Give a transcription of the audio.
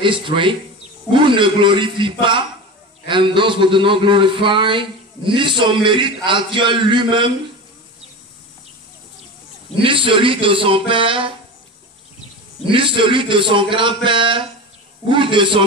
History, ou ne glorifie pas, and those who do not glorify ni son mérite actuel lui-même, ni celui de son père, ni celui de son grand-père ou de son